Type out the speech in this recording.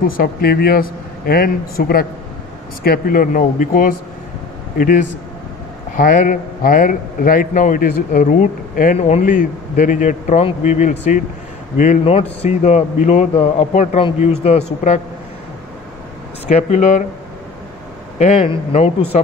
To subclavius and suprascapular nerve, because it is higher right now it is a root and only there is a trunk we will see it. We will not see the below. The upper trunk gives the suprascapular and now to